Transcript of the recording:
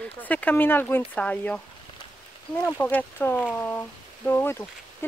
Se cammina al guinzaglio, cammina un pochetto dove vuoi tu.